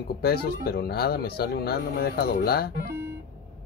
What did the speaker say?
Pesos, pero nada, me sale un as, no me deja doblar.